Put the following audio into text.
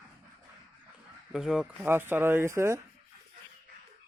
দর্শক, হাঁস ছাড়া হয়ে গেছে।